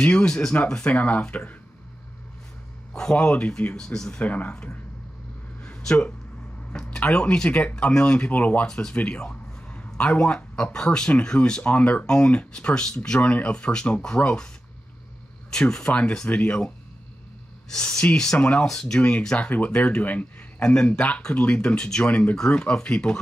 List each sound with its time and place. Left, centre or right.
0.0 s speech: centre
0.9 s speech: left
2.9 s speech: centre
3.7 s speech: centre
4.2 s speech: left
5.6 s a sound: centre
6.7 s speech: centre
15.5 s speech: centre
18.9 s speech: left
20.6 s speech: centre
22.1 s speech: left